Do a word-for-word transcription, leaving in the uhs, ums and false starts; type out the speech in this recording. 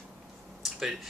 But